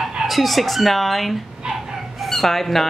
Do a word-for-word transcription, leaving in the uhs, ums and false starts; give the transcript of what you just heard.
two six nine, five nine.